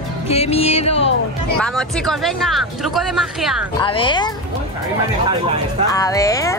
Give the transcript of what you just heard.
¡Qué miedo! Vamos, chicos, venga. Truco de magia. A ver. A ver.